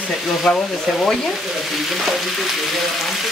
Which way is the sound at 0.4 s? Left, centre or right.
Centre.